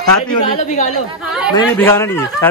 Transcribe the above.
Happy Holi. भिगा लो। नहीं नहीं भिगाना नहीं है।